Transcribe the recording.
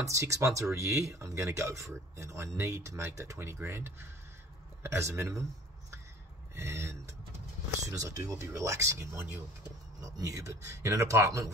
6 months or a year, I'm going to go for it. And I need to make that 20 grand as a minimum. And as soon as I do, I'll be relaxing in my new, not new, but in an apartment.